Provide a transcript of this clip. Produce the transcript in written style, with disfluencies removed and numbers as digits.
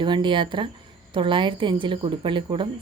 വണ്ടി യാത്ര, 905 കുടിപ്പള്ളിക്കൂടം,